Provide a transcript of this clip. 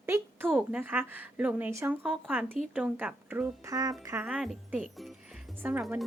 ติ๊กถูกนะคะ ลงในช่องข้อความที่ตรงกับรูปภาพค่ะเด็กๆสำหรับวัน